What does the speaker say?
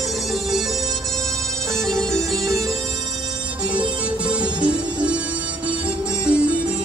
(no speech)